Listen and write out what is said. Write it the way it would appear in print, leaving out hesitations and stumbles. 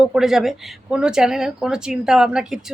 করে যাবে। কোনো চ্যানেলের কোনো চিন্তা ভাবনা কিচ্ছু।